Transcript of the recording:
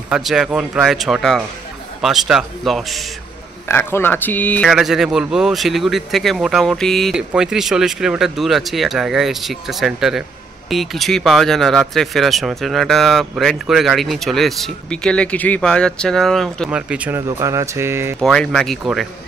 আজ এখন প্রায় 6টা, 5টা 10। এখন আছি জায়গাটা জেনে বলবো, শিলিগুড়ির থেকে মোটামুটি 35-40 কিলোমিটার দূর আছি। এক জায়গায় এসেছি একটা সেন্টারে, কিছুই পাওয়া যায় না রাত্রে ফেরার সময়, তো একটা রেন্ট করে গাড়ি নিয়ে চলে এসেছি। বিকেলে কিছুই পাওয়া যাচ্ছে না। তোমার পেছনে দোকান আছে বয়েলড ম্যাগি করে।